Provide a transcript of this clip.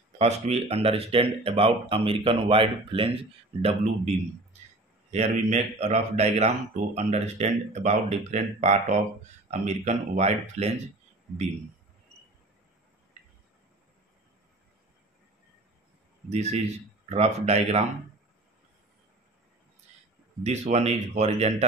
First we understand about American wide flange W beam. Here we make a rough diagram to understand about different part of American wide flange beam. This is rough diagram. This one is horizontal.